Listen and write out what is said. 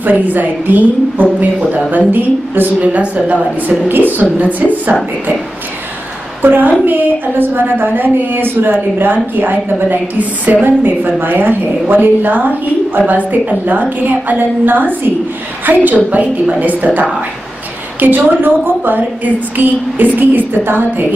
फरीज़ा दीन, हुक्म खुदाबंदी, रसूलुल्लाह सल्लल्लाहु अलैहि वसल्लम की सुन्नत से साबित है। कुरान में अल्लाह सुब्हानहू तआला ने सूरह अल इमरान की आयत नंबर 97 में फरमाया है, वलिल्लाहि, और वास्ते अल्लाह के हैं, अलन्नासी हज्जुल बैति मन इस्तताअ, कि जो लोगों पर इसकी इस्तिताअत है।